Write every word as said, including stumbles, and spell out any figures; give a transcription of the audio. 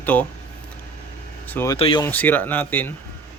Ito. So ito yung sira natin.